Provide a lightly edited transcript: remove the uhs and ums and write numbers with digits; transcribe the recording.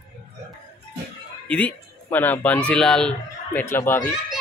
ఇది మన బన్సీలాల్ మెట్ల బావి.